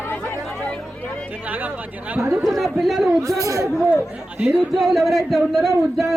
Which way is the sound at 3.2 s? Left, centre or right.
Right.